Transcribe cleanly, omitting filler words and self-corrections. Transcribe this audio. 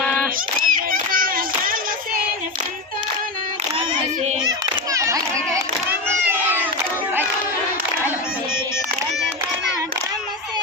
બગદાણા ગામ છે ને સંતોના ધામ છે. બગદાણા ગામ છે.